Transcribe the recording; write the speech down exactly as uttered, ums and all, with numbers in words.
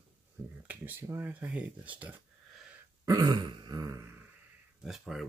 Can you see why I hate this stuff? That's probably.